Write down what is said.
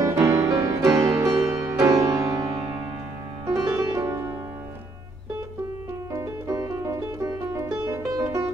(no speech)